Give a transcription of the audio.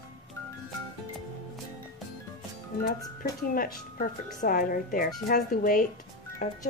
And that's pretty much the perfect size right there. She has the weight of